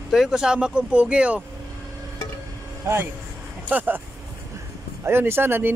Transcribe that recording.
Ito yung kasama kong pogi, oh. Hi. Ayun, isa.